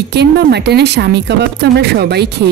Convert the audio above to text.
Chicken বা মাটনের শামি কাবাব তো আমরা সবাই খেয়ে।